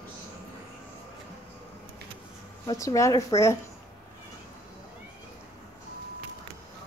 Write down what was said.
What's the matter, Fred?